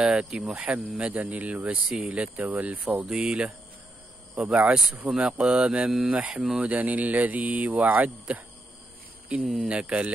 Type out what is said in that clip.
آت محمدا الوسيلة والفضيلة وابعثه مقاما محمودا الذي وعدته إنك.